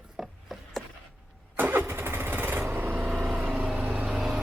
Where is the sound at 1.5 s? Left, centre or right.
Right.